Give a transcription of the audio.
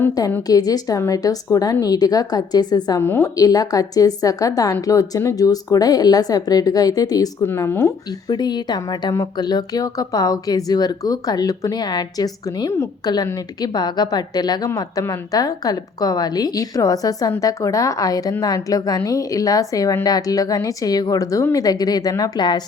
10 kgs tomatoes కూడా నీట్గా cut చేసేసాము. ఇలా కట్ చేసాక దాంట్లో వచ్చిన జ్యూస్ కూడా ఇలా సెపరేట్గా అయితే తీసుకున్నాము. ఇప్పుడు ఈ టమాటా ముక్కల్లోకి ఒక పావు కేజీ వరకు కల్లుప్పుని యాడ్ చేసుకుని ముక్కలన్నిటికీ బాగా పట్టేలాగా మొత్తం అంతా కలుపుకోవాలి. ఈ ప్రాసెస్ అంతా కూడా ఐరన్ దాంట్లో కానీ ఇలా సేవండి వాటిలో కానీ చేయకూడదు. మీ దగ్గర ఏదైనా ప్లాస్టిక్